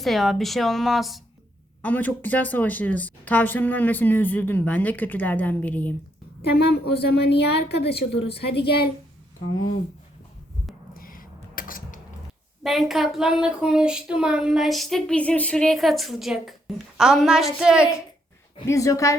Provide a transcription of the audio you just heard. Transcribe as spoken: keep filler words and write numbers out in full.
Ya bir şey olmaz. Ama çok güzel savaşırız. Tavşanın ölmesine üzüldüm. Ben de kötülerden biriyim. Tamam, o zaman iyi arkadaş oluruz. Hadi gel. Tamam. Ben Kaplan'la konuştum, anlaştık. Bizim süreye katılacak. Anlaştık. Biz Joker.